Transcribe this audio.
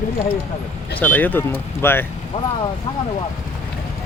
घरी आहे एखादं. चला, येतो मग, बाय. मला सांगा ना वाट.